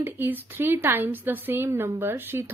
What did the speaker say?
Is 3 times the same number she.